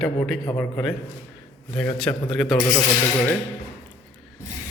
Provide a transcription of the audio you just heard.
এটা বটি খাবার করে দেখাচ্ছি আপনাদেরকে দরজাটা বন্ধ করে।